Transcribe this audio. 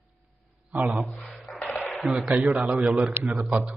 அவ்வளோதான். இவங்க கையோட அளவு எவ்வளோ இருக்குங்கிறத பார்த்து.